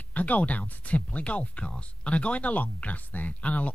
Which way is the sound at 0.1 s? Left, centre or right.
Left.